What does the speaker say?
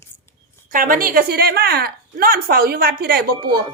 ค่ะ บัดนี้ก็สิได้มานอนเฝ้าอยู่วัดพี่ได้บ่ปู่